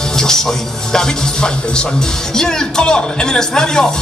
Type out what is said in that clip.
Yo soy David Faitelson y el color en el escenario.